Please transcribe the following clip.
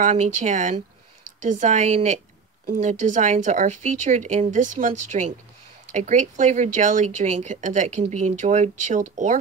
Rami-chan designs are featured in this month's drink, a grape flavored jelly drink that can be enjoyed chilled or